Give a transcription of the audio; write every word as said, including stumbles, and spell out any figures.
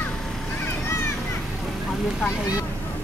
អត់មានកាន់អី។